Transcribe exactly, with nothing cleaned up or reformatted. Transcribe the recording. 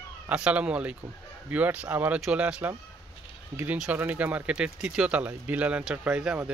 আসসালামু আলাইকুম ভিউয়ার্স, আবারও চলে আসলাম গ্রিন স্মরণিকা মার্কেটের তৃতীয় তলায় বিলাল এন্টারপ্রাইজে আমাদের।